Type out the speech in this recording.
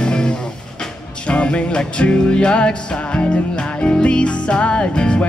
Charming like Julia, exciting like Lisa. Yes, when